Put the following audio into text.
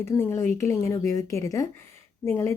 ഇത് നിങ്ങൾ ഒരിക്കലും ഇങ്ങനെ ഉപയോഗിക്കരുത്. നിങ്ങൾ.